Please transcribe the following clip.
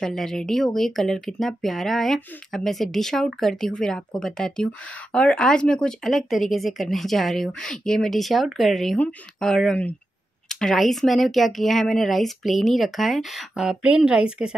पहले रेडी हो गई। कलर कितना प्यारा आया। अब मैं इसे डिश आउट करती हूँ, फिर आपको बताती हूँ। और आज मैं कुछ अलग तरीके से करने जा रही हूँ। ये मैं डिश आउट कर रही हूँ और राइस मैंने क्या किया है, मैंने राइस प्लेन ही रखा है। प्लेन राइस के साथ।